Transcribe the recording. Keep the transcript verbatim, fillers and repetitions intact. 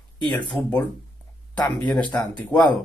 Y el fútbol también está anticuado.